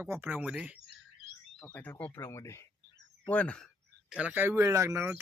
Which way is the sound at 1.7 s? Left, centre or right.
Left.